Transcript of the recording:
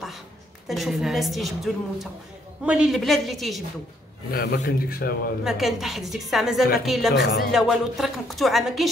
تنشوف الناس تيجبدوا الموتى، هما اللي البلاد اللي تيجبدوا. لا ما كان ديك الساعة والو، ما كان تحت ديك الساعة، مازال ما كاين لا مخزن لا والو، الطريق مقطوعة، ما كاينش.